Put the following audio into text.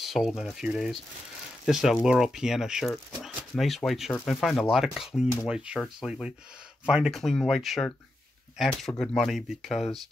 Sold in a few days. This is a Loro Piana shirt. Nice white shirt. Been finding a lot of clean white shirts lately. Find a clean white shirt. Ask for good money because